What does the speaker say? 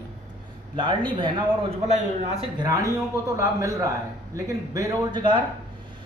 लाडली बहना और उज्ज्वला योजना से गृहिणियों को तो लाभ मिल रहा है, लेकिन बेरोजगार।